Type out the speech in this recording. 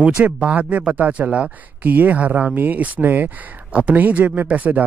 मुझे बाद में पता चला कि ये हरामी, इसने अपने ही जेब में पैसे डाले।